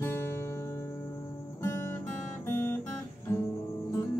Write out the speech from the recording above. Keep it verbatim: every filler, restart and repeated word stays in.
(no speech)